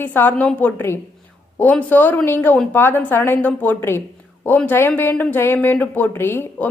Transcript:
சார்ந்தோம் போற்றி. ஓம் சோர்வு நீங்க உன் பாதம் சரணடைந்தோம் போற்றி. ஓம் ஜெயம் வேண்டும் ஜெயம் வேண்டும் போற்றி. ஓம்.